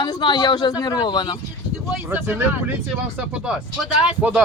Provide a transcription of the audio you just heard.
Не знаю, я вже знервована. Працівник поліції вам все подасть. Подасть. Подасть.